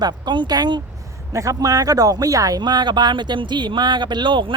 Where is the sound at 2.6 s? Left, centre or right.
Right.